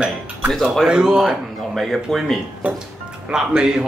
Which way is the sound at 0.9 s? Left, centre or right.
Centre.